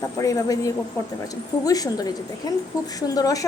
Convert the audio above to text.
তারপরে এইভাবে দিয়ে করতে পারছেন। খুবই সুন্দর, এই যে দেখেন খুব সুন্দর।